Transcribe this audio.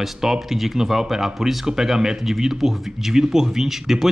Stop, tem dia que não vai operar. Por isso que eu pego a meta, divido por 20. Depois